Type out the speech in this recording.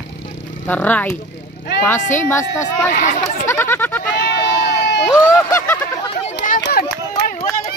Taray. Pase, mas pass, pass, pass, pass.